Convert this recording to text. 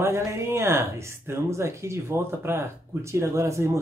Olá, galerinha! Estamos aqui de volta para curtir agora as emoções.